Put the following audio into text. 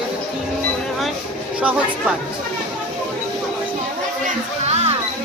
Theme মনে হয় সহজ পাঠ।